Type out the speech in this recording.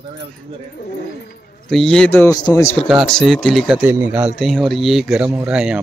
तो ये दोस्तों इस प्रकार से तिली का तेल निकालते हैं और ये गर्म हो रहा है यहाँ।